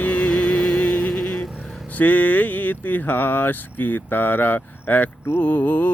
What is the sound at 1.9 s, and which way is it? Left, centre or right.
Speech, left.